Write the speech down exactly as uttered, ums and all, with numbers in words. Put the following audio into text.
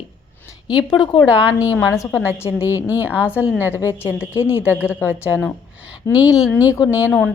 ఇప్పుడు కూడా నీ మనసుకు నచ్చింది, నీ ఆశలు నెరవేర్చేందుకే నీ దగ్గరకు వచ్చాను. నీ నీకు నేను.